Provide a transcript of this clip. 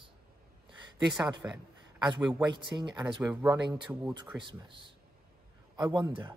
This Advent, as we're waiting and as we're running towards Christmas, I wonder,